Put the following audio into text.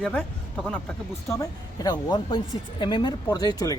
যাবে, তখন আপনাকে বুঝতে হবে এটা 1.6 mm এর পর্যায়ে চলে।